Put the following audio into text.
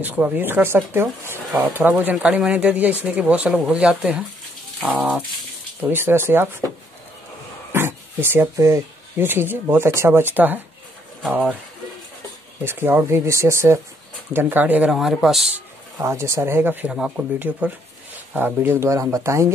इसको आप यूज कर सकते हो। और थोड़ा बहुत जानकारी मैंने दे दिया इसलिए कि बहुत से लोग भूल जाते हैं। तो इस तरह से आप इसे आप यूज कीजिए, बहुत अच्छा बचता है। और इसकी और भी विशेष जानकारी अगर हमारे पास जैसा रहेगा फिर हम आपको वीडियो द्वारा हम बताएंगे।